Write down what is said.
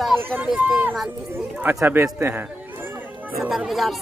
Item बेचते हैं, माल बेचते हैं। अच्छा, बेचते हैं। सदर बाजार।